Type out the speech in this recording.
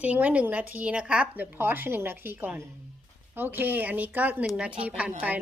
ทิ้งไว้1นาทีนะครับ เดี๋ยว pause 1นาทีก่อน โอเค อันนี้ก็1นาทีผ่านไป